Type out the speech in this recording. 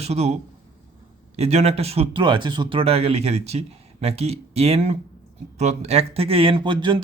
শুধু এর জন্য একটা সূত্র আছে, সূত্রটা আগে লিখে দিচ্ছি। নাকি এন 1 থেকে এন পর্যন্ত।